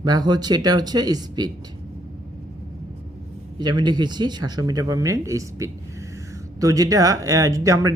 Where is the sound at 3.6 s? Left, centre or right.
Centre.